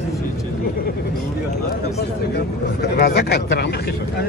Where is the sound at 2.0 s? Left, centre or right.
Left.